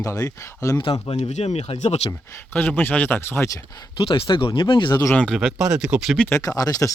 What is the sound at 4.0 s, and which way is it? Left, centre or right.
Speech, left.